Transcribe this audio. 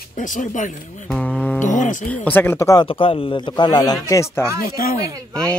Empezó el baile de huevo. 2 horas seguidas. O sea que le tocaba tocar la orquesta. No estaba.